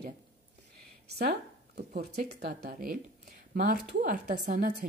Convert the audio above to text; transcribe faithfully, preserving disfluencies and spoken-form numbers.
Սա կփորձեք կատարել։ Մարդու արտասանած։